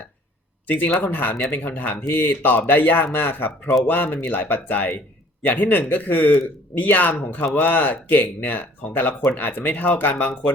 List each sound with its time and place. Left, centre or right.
0.9 s speech: left